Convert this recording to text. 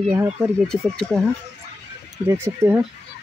यहाँ पर ये चिपक चुका है, देख सकते हैं।